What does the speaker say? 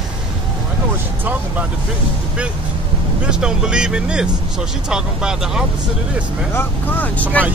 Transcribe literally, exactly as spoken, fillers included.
I know what she talking about. The bitch, the bitch, the bitch don't believe in this. So she talking about the opposite of this, man. Yup, con. Somebody.